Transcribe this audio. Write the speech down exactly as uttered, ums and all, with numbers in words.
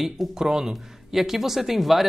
O Chrono. E aqui você tem várias